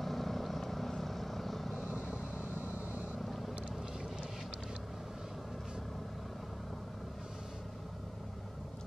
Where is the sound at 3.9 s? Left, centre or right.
Right.